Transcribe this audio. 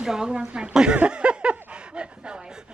Dog wants my chocolate, so I.